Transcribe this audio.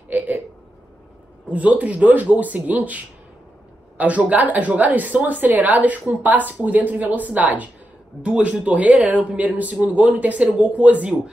Os outros dois gols seguintes, as jogadas são aceleradas com passe por dentro em velocidade. Duas do Torreira, no primeiro e no segundo gol, e no terceiro gol com o Ozil.